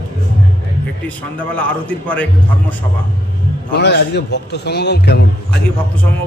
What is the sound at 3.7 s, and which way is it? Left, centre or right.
A man's voice, left.